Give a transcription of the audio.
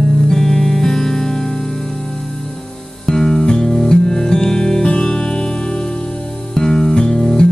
(no speech)